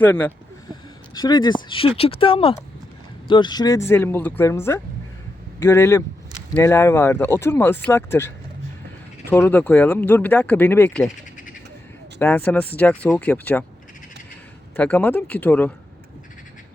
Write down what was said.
Şuraya diz. Şu çıktı ama. Dur şuraya dizelim bulduklarımızı. Görelim neler vardı. Oturma, ıslaktır. Toru da koyalım. Dur bir dakika, beni bekle. Ben sana sıcak soğuk yapacağım. Takamadım ki toru.